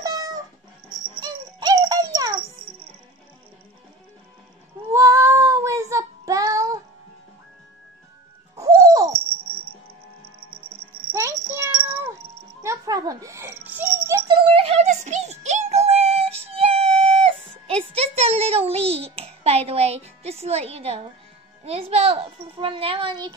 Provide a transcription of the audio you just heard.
And everybody else. Whoa, Isabelle. Cool. Thank you. No problem. She gets to learn how to speak English. Yes. It's just a little leak, by the way, just to let you know. And Isabelle, from now on, you